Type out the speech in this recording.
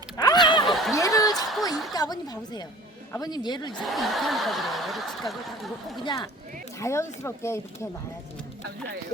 얘를 자꾸 이렇게 아버님 봐보세요. 아버님 얘를 자꾸 이렇게 하니까 그래요. 얘를 직각을 딱 놓고 그냥 자연스럽게 이렇게 놔야지.